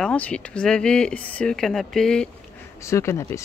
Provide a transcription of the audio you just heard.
Alors ensuite, vous avez ce canapé,